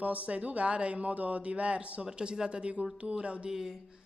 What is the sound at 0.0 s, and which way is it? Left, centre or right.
Speech, right.